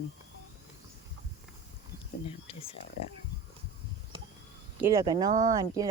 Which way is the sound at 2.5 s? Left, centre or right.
Centre.